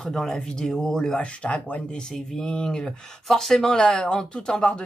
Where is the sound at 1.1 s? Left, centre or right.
Left.